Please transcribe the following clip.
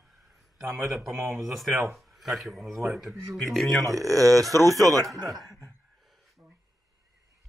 Там этот, по-моему, застрял. Как его называют? Пингвиненок. Страусенок. Да.